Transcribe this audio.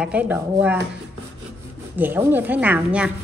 Cái độ dẻo như thế nào nha.